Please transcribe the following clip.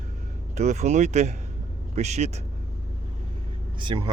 Телефонуйте, пишіть. Всім.